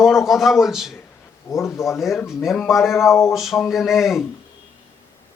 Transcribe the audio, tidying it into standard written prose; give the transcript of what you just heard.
বড় কথা বলছে, ওর দলের মেম্বারেরাও ওর সঙ্গে নেই।